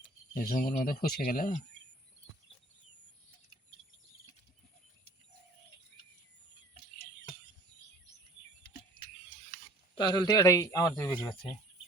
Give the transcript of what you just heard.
এই জঙ্গলের মধ্যে ফুসকে গেলে। তাহলে তো এটাই আমার থেকে বেশি পাচ্ছে।